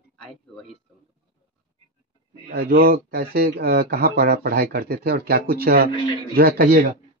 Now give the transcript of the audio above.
आए थे वही सब। जो कैसे कहाँ पढ़ाई करते थे और क्या कुछ जो है कहिएगा।